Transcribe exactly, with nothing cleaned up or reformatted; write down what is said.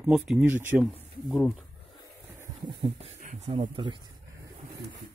Отмостки ниже, чем грунт.